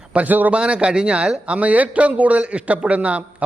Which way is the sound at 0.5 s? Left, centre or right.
Right.